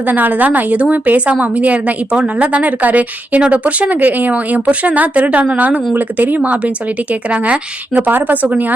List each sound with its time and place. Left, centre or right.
0.1 s a woman's voice: right